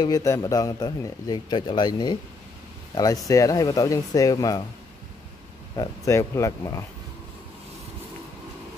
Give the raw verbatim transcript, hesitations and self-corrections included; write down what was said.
វាតែម្ដងទៅនេះយើងចុចកន្លែងនេះកន្លែង share ហើយបន្តយើង save មក save ផ្លឹកមក។